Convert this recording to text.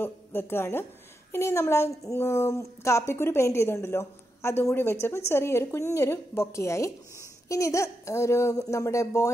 വെക്കുകയാണ്. ഇനി നമ്മൾ ആ കാപ്പിക്കുരു പെയിൻറ്റ് ചെയ്തിട്ടുണ്ടല്ലോ, അതും കൂടി വെച്ചപ്പോൾ ചെറിയൊരു കുഞ്ഞൊരു ബൊക്കെയായി. ഇനി ഇത് ഒരു നമ്മുടെ ബോ.